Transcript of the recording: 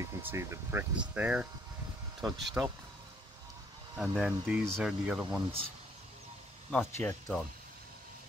You can see the bricks there touched up, and then these are the other ones not yet done.